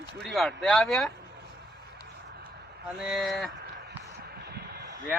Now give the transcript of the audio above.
પૂરી વાટતે આવ્યા અને.